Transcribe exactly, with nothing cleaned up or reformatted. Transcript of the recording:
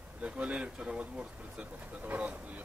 Олег Валерий вчера во двор с прицепом с пятого раза заехал.